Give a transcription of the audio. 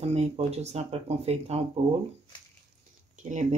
Também pode usar para confeitar o bolo, que ele é bem.